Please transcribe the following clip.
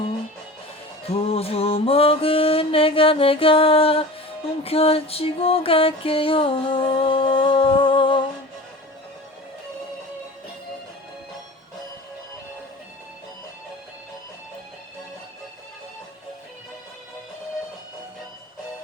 두 주먹은 내가 움켜쥐고 갈게요.